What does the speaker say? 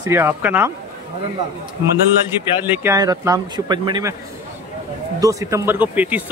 आपका नाम? मदन लाल जी प्याज लेके आए रतलाम कृषि उपज मंडी में 2 सितंबर को 3500।